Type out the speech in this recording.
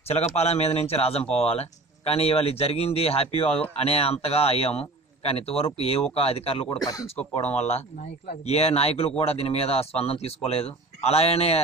చిలకపాలెం మీద నుంచి రాజం పోవాలి. కానీ ఇవాళ జరిగింది హ్యాపీ అనే అంతగా అయ్యాము. కానీ ఇంతవరకు ఏ ఒక్క అధికారులు కూడా పట్టించుకోకపోవడం వల్ల ఏ నాయకులు కూడా దీని మీద స్పందన తీసుకోలేదు. అలాగనే.